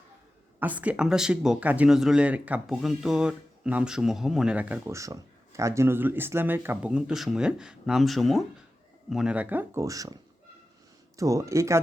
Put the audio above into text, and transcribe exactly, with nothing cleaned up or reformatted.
আজকে আমরা শিখব কাজী নজরুলের কাব্যগ্রন্থর নামসমূহ মনে রাখার কৌশল। কাজী নজরুল ইসলামের কাব্যগ্রন্থসমূহের নামসমূহ মনে রাখার কৌশল। তো এই কাজ।